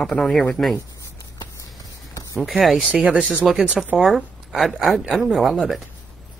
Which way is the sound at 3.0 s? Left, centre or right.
Centre.